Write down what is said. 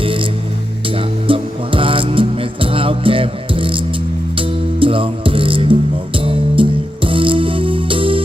จะกล่อมควันแม่สาวแก้ม ร้องเพลงเบาๆให้ฟัง